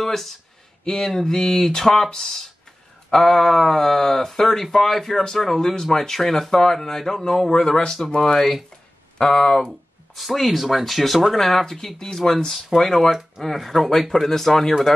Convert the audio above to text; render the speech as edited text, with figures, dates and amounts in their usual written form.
Lewis in the Topps 35 here. I'm starting to lose my train of thought, and I don't know where the rest of my sleeves went to. So we're going to have to keep these ones. Well, you know what? I don't like putting this on here without